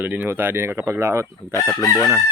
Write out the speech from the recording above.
Din ho tayo din nakakapaglaot. Magtatatlong buwan na.